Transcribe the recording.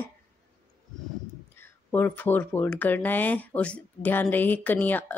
और 4 फोल्ड करना है। और ध्यान रहे कनिया।